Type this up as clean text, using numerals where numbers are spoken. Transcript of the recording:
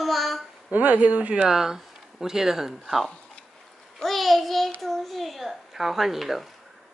吗？我没有贴出去啊，我贴的很好。我也贴出去了。好，换你了。